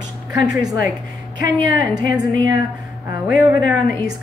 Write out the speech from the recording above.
Countries like Kenya and Tanzania, way over there on the east